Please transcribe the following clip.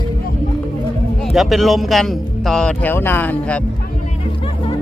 เดี๋ยวเป็นลมกันต่อแถวนานครับ